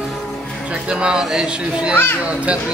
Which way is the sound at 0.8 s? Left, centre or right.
Centre.